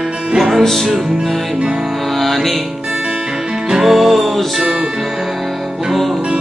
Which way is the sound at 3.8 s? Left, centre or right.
Centre.